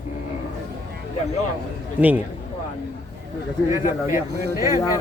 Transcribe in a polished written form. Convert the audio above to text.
นิ่ง ก็ซื้อเสียเราเรียกมันจะยาว